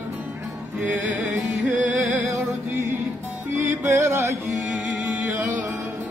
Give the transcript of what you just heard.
Και η εορτή υπεραγία.